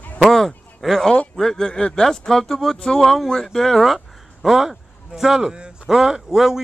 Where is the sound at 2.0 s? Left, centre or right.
Centre.